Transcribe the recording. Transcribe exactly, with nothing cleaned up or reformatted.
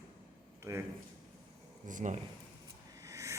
То як не знаю.